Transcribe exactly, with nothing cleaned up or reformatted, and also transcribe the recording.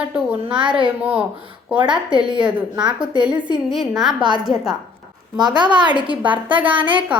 ఉన్నారేమో కూడా తెలియదు. నాకు తెలిసింది నా బాధ్యత. మగవాడికి భర్తగానే.